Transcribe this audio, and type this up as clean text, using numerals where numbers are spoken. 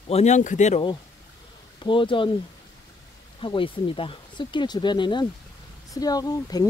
원형 그대로 보존하고 있습니다. 숲길 주변에는 수령